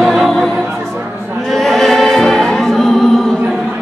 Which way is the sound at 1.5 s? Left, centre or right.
Centre.